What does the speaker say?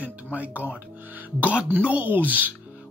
My God. God knows.